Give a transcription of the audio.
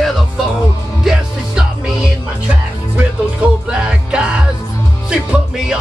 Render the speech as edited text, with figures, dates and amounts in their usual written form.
Telephone. Yes, she stopped me in my tracks with those cold black eyes. She put me